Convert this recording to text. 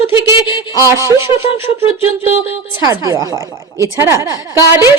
থেকে 80% পর্যন্ত ছাড় দেওয়া হয়। এছাড়া কার্ডের